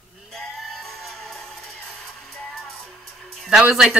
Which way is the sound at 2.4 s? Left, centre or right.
Centre.